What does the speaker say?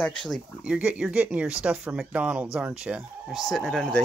Actually, you're getting your stuff from McDonald's, aren't you? You're sitting it under the